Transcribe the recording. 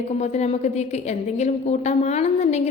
നമുക്ക് ഇതിലേക്ക് എന്തെങ്കിലും കൂട്ടാമാണെന്നുണ്ടെങ്കിൽ.